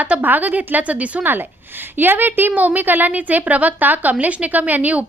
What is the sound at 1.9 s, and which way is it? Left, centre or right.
A woman's voice, right.